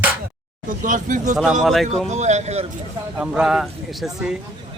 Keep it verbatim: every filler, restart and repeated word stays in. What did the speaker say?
আসসালামু আলাইকুম। আমরা এসেছি।